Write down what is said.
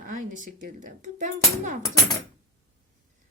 Aynı şekilde. Ben bunu ne yaptım?